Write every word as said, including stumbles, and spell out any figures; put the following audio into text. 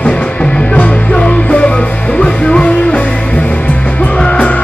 You know the show's over, I wish you would leave. Hold on.